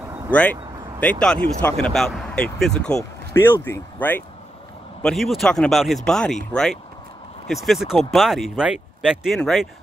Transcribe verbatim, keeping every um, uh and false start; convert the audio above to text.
Right? They thought he was talking about a physical building, right? But he was talking about his body, right? His physical body, right? Back then, right?